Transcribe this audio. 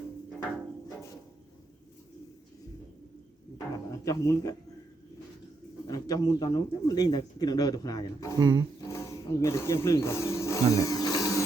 ចោះមុនក៏ចោះមុនตอนนู้นมันเด้งแต่กินเดินตรงไหนนะ อืม ต้องมีแต่เกียงคลื่นก่อน นั่นแหละ